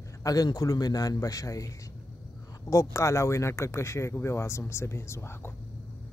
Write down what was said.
Ake ngikhulume nani bashayeli. Okokuqala, wena qeqesheka ube wazi umsebenzi wakho.